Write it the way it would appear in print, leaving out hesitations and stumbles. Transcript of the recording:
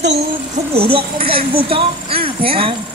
Không ngủ được, ông dậy vụt cho. À thế à?